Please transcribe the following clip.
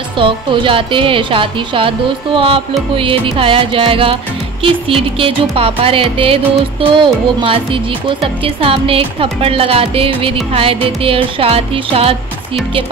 Shocked हो जाते हैं। साथ ही साथ दोस्तों आप लोग को ये दिखाया जाएगा कि सीड के जो पापा रहते हैं दोस्तों, वो मासी जी को सबके सामने एक थप्पड़ लगाते हुए दिखाई देते हैं और साथ ही साथ सीड के।